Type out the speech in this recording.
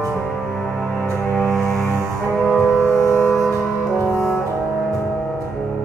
(no speech)